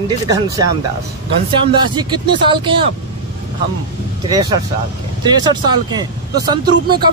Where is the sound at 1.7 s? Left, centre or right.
Centre.